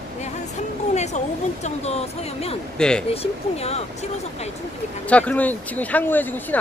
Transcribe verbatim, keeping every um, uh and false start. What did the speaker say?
네, 한 삼 분에서 오 분 정도 소요면 네. 네, 신풍역 칠 호선까지 충분히 가능하죠. 자, 그러면 지금 향후에 지금 신